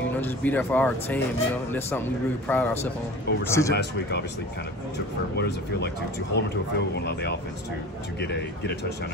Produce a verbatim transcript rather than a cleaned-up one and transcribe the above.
You know, just be there for our team, you know, and that's something we really pride ourselves on. Overtime last week obviously kind of took for. What does it feel like to, to hold them to a field goal and allow the offense to, to get a get a touchdown?